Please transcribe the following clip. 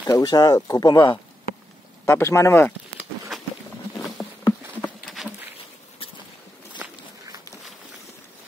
Gak usah gopo, Mbah. Tapis mana, Mbah?